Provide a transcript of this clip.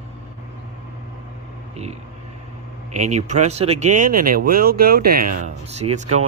And you press it again and it will go down. See, it's going